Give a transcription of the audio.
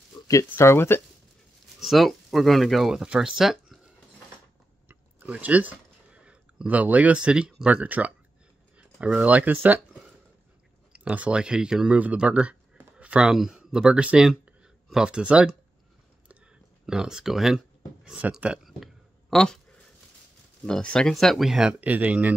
Get started with it. So we're going to go with the first set, which is the Lego City Burger Truck. I really like this set. I also like how you can remove the burger from the burger stand, put off to the side. Now let's go ahead and set that off. The second set we have is a